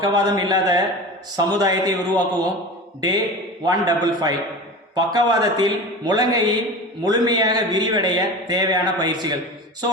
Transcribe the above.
பக்கவாதம் இல்லாத சமுதாயத்தை உருவாக்குவோம். டே 155. பக்கவாதத்தில் முழங்கையை முழுமையாக விரிவடைய தேவையான பயிற்சிகள். ஸோ